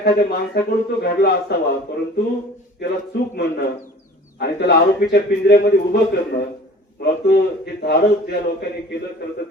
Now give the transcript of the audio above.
एखाद्या माणसाकडून तो घडला असावा, परंतु त्याला चूक म्हणणं आणि त्याला आरोपीच्या पिंजऱ्यामध्ये उभं करणं, मला वाटतं हे धाडस ज्या लोकांनी केलं खरं तर.